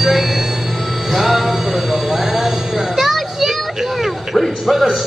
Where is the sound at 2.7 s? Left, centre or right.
Centre.